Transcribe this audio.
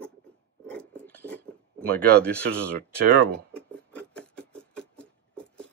Oh my god, these scissors are terrible.